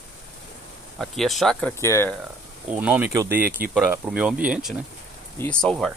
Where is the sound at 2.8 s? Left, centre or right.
Centre.